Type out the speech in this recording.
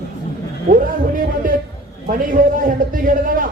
ಊರಾಗ ಹುಲಿ ಬಂದೈತ್. ಮನಿಗ್ ಹೋದ, ಹೆಂಡತಿಗೆ ಹಿಡ್ದವ.